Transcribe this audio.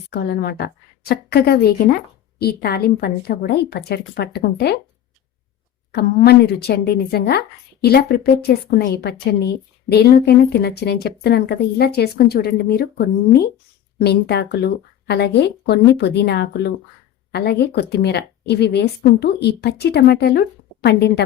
చేసుకోవాలన్నమాట. చక్కగా వేగిన ఈ తాలింపు అంతా కూడా ఈ పచ్చడికి పట్టుకుంటే కమ్మని రుచి అండి. నిజంగా ఇలా ప్రిపేర్ చేసుకున్న ఈ పచ్చడిని దేనిలోకైనా తినొచ్చు. నేను చెప్తున్నాను కదా, ఇలా చేసుకుని చూడండి మీరు. కొన్ని మెంతాకులు, అలాగే కొన్ని పుదీనా ఆకులు, అలాగే కొత్తిమీర ఇవి వేసుకుంటూ ఈ పచ్చి టమాటాలు, పండిన